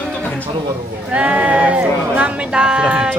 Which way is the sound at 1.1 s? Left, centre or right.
Centre.